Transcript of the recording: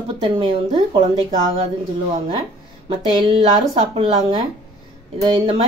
தன்மை வந்து குழந்தைக்கு ஆகாதுன்னு சொல்லுவாங்க. மற்ற எல்லாரும் சாப்பிட்லாங்க. இதை இந்த மாதிரி.